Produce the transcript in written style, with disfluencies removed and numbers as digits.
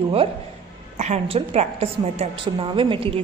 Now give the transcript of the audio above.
Your hands on practice method. So ನಾವೇ material.